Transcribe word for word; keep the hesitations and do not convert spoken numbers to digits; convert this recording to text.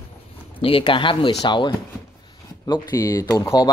Những cái ca hát mười sáu này, lúc thì tồn kho.